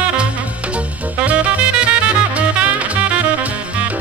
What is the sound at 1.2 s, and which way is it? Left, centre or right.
Music, right.